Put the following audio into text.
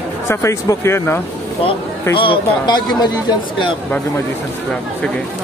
Sa Facebook yun, no? Po? Facebook, Oh, Baguio Magicians Club. Baguio Magicians Club. Sige.